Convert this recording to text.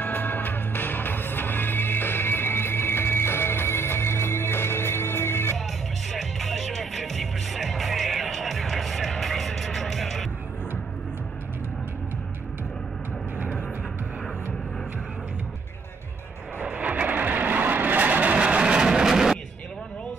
5% pleasure, 50% pain, 100% reason to remember. Aileron rolls.